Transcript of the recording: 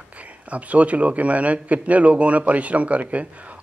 आप सोच लो कि मैंने कितने लोगों ने परिश्रम करके।